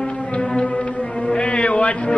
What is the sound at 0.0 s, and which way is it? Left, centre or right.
Music, left.